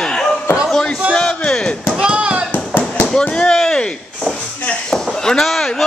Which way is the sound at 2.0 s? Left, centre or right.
Right.